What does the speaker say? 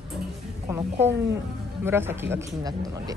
この紺紫が気になったので。